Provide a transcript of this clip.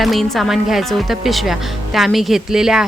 Main सामान घ्यायचं होतं पिशव्या, त्या आम्ही घेतलेल्या.